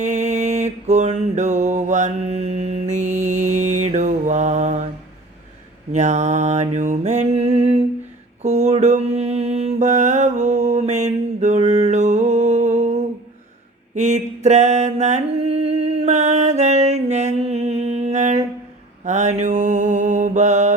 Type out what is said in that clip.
കൊണ്ടുവന്നിടുവാൻ ഞാനുമെൻ കുടുംബവുമെന്തുള്ളൂ. ഇത്ര നന്മകൾ ഞങ്ങൾ അനുഭവിച്ചിടുവാൻ.